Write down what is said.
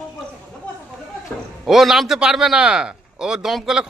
ও নামতে পারবে না, ও দমকলে।